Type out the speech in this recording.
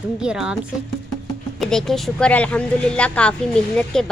दूंगी आराम से। देखें शुक्र अल्हम्दुलिल्लाह काफ़ी मेहनत के।